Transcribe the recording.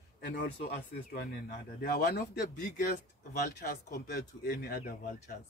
and also assist one another. They are one of the biggest vultures compared to any other vultures.